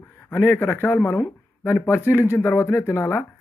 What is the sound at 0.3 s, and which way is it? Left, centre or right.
Speech, left.